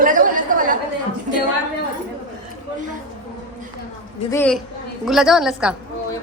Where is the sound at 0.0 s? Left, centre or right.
Right.